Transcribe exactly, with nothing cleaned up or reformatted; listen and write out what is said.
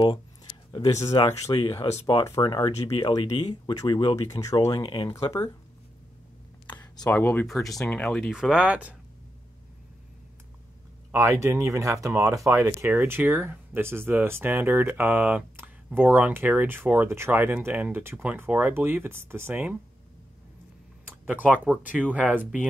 This is actually a spot for an R G B L E D, which we will be controlling in Klipper. So I will be purchasing an L E D for that. I didn't even have to modify the carriage here. This is the standard uh, Voron carriage for the Trident and the two point four, I believe. It's the same. The Clockwork two has B